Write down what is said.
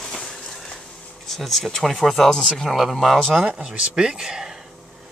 So it's got 24,611 miles on it as we speak.